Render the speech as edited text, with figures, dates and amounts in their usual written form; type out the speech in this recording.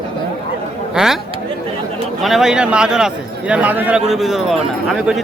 হ্যাঁ। মানে ভাই, ইনার মাজন আছে, ইনার মাজন ছাড়া গরু বিক্রি করতে পারবো না। আমি কইছি।